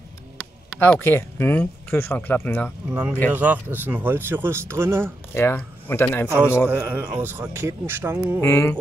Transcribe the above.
Ah, okay. Hm. Kühlschrankklappen, ne? Und dann, wie gesagt, ist ein Holzgerüst drin. Ja, und dann einfach nur... Aus Raketenstangen.